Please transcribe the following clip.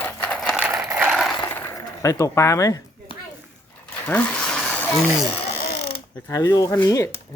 ไปตกปลาไหม ฮะ ไปถ่ายวิดีโอคันนี้